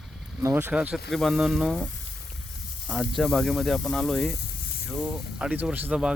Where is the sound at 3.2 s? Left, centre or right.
Centre.